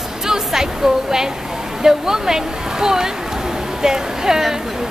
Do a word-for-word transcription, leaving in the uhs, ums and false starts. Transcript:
Too psycho when the woman pulled the her.